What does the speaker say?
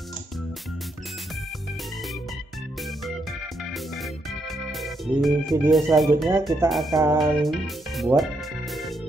Di video selanjutnya kita akan buat.